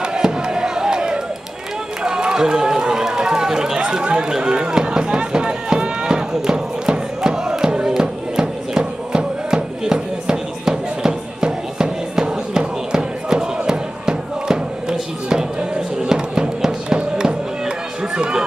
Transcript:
投票方法はお手元のマッチデープログラムを応募された QR コードがあります。投票を行ってください。受付はすでにスタートしています。明日の朝9時までとなっています。ご注意ください。今シーズンは投票者の中から毎試合2名様に抽選で。